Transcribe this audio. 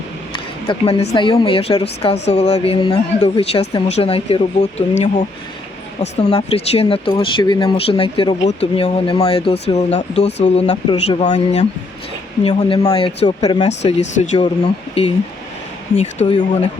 Так, в мене знайомий, я вже розказувала, він довгий час не може знайти роботу. В нього основна причина того, що він не може знайти роботу, в нього немає дозволу на проживання. В нього немає цього permesso di soggiorno і ніхто його не